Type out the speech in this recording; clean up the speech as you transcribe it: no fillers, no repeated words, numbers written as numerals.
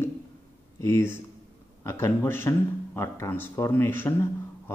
Is a conversion or transformation.